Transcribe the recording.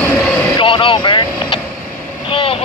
What's going on, man? Oh,